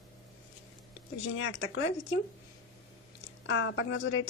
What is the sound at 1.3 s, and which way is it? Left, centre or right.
Speech, left.